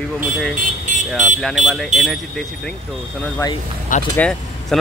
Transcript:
वो मुझे पिलाने वाले एनर्जी देसी ड्रिंक। तो सनोज भाई आ चुके हैं।